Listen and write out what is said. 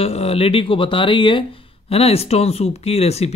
Lady को बता रही है ना, स्टोन सूप की रेसिपी।